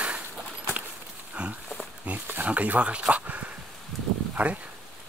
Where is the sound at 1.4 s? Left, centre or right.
Centre.